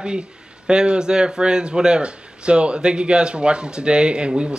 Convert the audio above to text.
Family was there, friends, whatever. So thank you guys for watching today, and we will